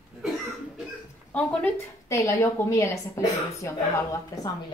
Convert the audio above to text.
Onko nyt teillä joku mielessä kysymys, jonka haluatte Samille?